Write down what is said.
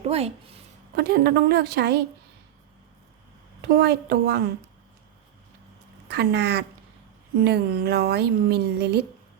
ด้วย เพราะฉะนั้นเราต้องเลือกใช้ ถ้วยตวง ขนาด 100 มิลลิลิตร